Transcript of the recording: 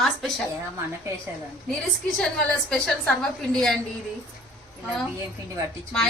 Special. మన special. Neeru's kitchen వాళ్ళ special సర్వపిండి అండి ఇది. ఇలా బియ్యం పిండి పట్టించు. మా.